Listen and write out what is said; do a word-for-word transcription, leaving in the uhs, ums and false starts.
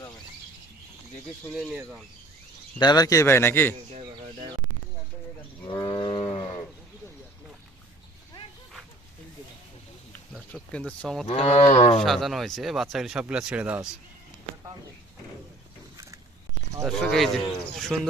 দেখে শুনে নিয়ে যান। ড্রাইভার কি এই ভাই নাকি? ড্রাইভার, হ্যাঁ, ড্রাইভার। দর্শক, কিন্তু চমৎকার সাজানো হয়েছে, বাচ্চাগুলি সবগুলো ছেড়ে দেওয়া আছে। দর্শক, এই যে সুন্দর।